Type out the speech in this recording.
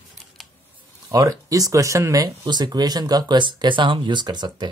और इस क्वेश्चन में उस इक्वेशन का कैसा हम यूज कर सकते हैं।